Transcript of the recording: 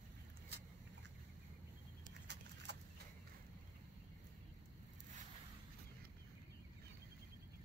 (no speech)